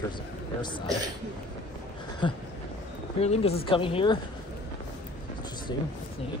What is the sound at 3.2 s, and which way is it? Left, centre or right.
Speech, left.